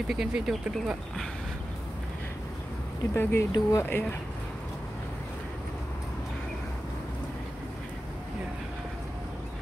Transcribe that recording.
Bikin video kedua, dibagi dua ya. Ya.